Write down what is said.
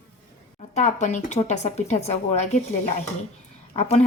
आता आपण एक छोटासा पिठाचा गोळा घेतलेला आहे. आपण.